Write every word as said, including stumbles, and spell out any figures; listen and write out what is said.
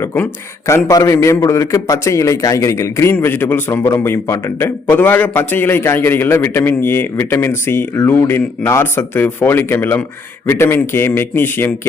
இருக்கும். கண் பார்வை மேம்படுவதற்கு பச்சை இலை காய்கறிகள், கிரீன் வெஜிடபிள்ஸ் ரொம்ப ரொம்ப இம்பார்ட்டன்ட். பொதுவாக பச்சை இலை காய்கறிகளில் vitamin A, vitamin C, lutein, நார் சத்து, ஃபோலிக் அமிலம், vitamin K, magnesium.